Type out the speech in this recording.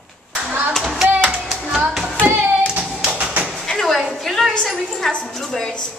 Not the face, not the face. Anyway, your lawyer said we can have some blueberries.